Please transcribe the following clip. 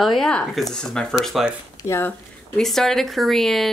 Oh yeah. Because this is my first life. Yeah. We started a Korean